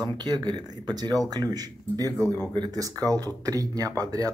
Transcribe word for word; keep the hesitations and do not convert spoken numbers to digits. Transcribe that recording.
Замке, говорит, и потерял ключ. Бегал его, говорит, искал тут три дня подряд.